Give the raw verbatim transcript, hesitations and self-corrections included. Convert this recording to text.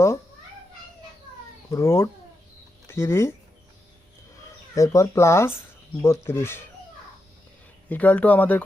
Root three, এরপর plus বত্রিশ equal to আমাদের।